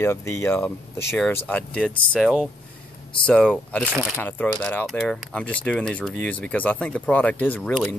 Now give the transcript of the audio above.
Of the shares I did sell. So I just want to kind of throw that out there. I'm just doing these reviews because I think the product is really